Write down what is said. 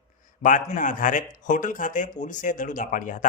બાતમીના આધારે હોટલ ખાતે પોલીસે દરોડા પાડ્યા હતા.